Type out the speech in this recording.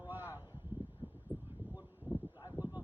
ราะว่า คนหลายคนมา